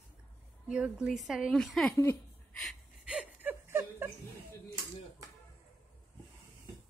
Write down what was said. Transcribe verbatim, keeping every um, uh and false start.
You're glycerin.